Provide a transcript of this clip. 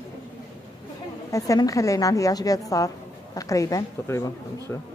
هسه من خلينا لها ايش قد صار تقريبا؟ تقريبا 5.